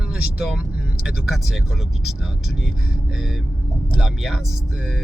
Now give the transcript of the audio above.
To edukacja ekologiczna, czyli dla miast.